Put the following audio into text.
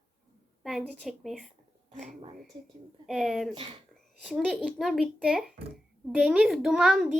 Bence çekmeyiz. Tamam, ben de çekeyim. Şimdi İlknur bitti. Deniz Duman.